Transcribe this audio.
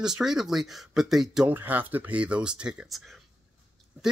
Administratively, but they don't have to pay those tickets.